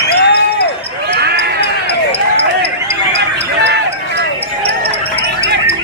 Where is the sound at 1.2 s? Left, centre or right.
Right.